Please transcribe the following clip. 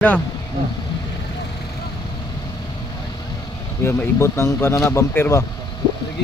Na. Kaya maibot ng kanana bumper ba?